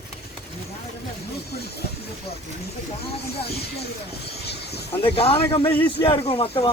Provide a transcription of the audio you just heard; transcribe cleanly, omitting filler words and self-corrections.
அந்த கானகமே ஈஸியா இருக்கும். மத்த.